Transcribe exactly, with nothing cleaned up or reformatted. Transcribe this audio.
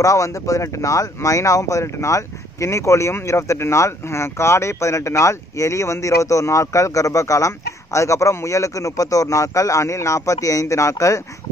புறா வந்து பதினெட்டு நாள், மைனாவும் பதினெட்டு நாள், கின்னி கோழியும் இருபத்தெட்டு நாள், காடை பதினெட்டு நாள், எலி வந்து இருபத்தோரு நாட்கள் கர்ப்ப காலம். அதுக்கப்புறம் முயலுக்கு முப்பத்தோரு நாட்கள், அணில் நாற்பத்தி ஐந்து நாட்கள்.